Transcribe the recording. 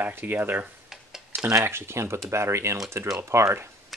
Back together, and I actually can put the battery in with the drill apart.